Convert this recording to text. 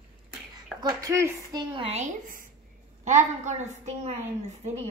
I've got two stingrays. I haven't got a stingray in this video.